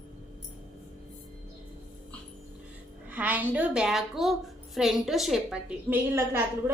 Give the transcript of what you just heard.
Hand, back, front shape పట్టి. మిగిలిన క్లాత్లు కూడా.